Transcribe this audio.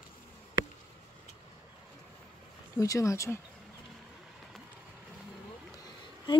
요즘 아주.